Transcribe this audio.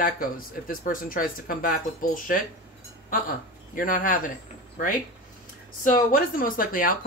That goes. If this person tries to come back with bullshit, you're not having it, right? So what is the most likely outcome?